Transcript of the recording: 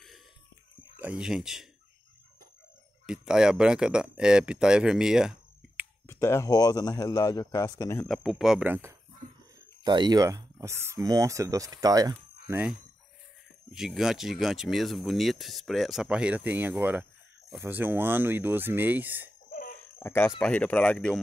Aí, gente. Pitaia branca, pitaia vermelha, pitaia rosa, na realidade, a casca, né, da polpa branca. Tá aí, ó, as monstras das pitaias, né? Gigante, gigante mesmo, bonito. Essa parreira tem agora, vai fazer 1 ano e 12 meses. Aquelas parreiras pra lá que deu.